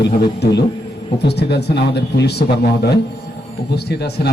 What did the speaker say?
হাবিব দুলু, উপস্থিত আছেন আমাদের পুলিশ সুপার মহোদয়, উপস্থিত আছেন।